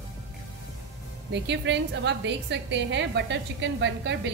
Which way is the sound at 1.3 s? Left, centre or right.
Right.